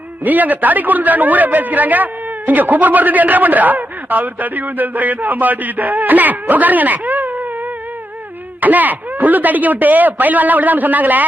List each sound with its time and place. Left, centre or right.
0.3 s a man's voice: right
8.6 s a man's voice: right